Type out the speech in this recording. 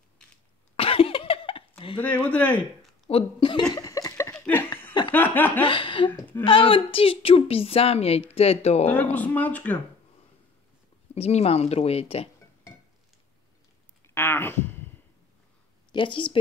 Удрей, удрей! Ама ти счупи сам яйцето. Той го смачка. Вземи, мамо, друго яйце. А. Я си.